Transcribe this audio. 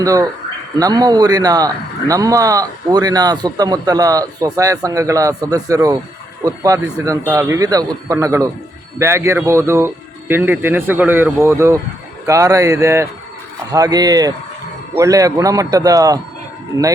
ಒಂದು ನಮ್ಮ ಊರಿನ ಸುತ್ತಮುತ್ತಲ ಸ್ವಸಹಾಯ ಸಂಘಗಳ ಸದಸ್ಯರು ಉತ್ಪಾದಿಸಿದಂತಹ ವಿವಿಧ ಉತ್ಪನ್ನಗಳು, ಬ್ಯಾಗ್ ಇರ್ಬೋದು, ತಿಂಡಿ ತಿನಿಸುಗಳು ಇರ್ಬೋದು, ಖಾರ ಇದೆ, ಹಾಗೆಯೇ ಒಳ್ಳೆಯ ಗುಣಮಟ್ಟದ.